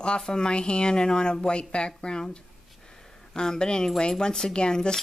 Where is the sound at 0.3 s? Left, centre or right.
Centre.